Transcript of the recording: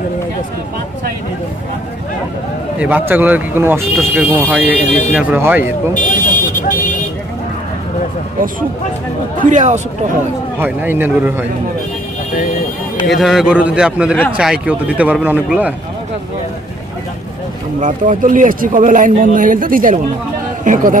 এই বাচ্চাগুলোর কি কোনো অসুখ টসুখ এরকম হয়, এই কেনার পরে হয় এরকম? অসুখ খুঁড়ে অসুখটা হয়। হয় না, ইন্ডিয়ান গরুর হয়। এই ধরনের গরু যদি আপনাদেরকে চাই কেউ তো দিতে পারবেন অনেকগুলা? আমরা তো হয়তো নিয়ে আসছি, কবে লাইন বন্ধ হয়ে গেলে তো দিতে পারবো না। কথা।